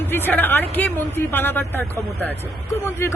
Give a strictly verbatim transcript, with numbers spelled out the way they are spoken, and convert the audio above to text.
ছাড়া আর কে মন্ত্রী বানাবার তার ক্ষমতা আছে? মুখ্যমন্ত্রীর।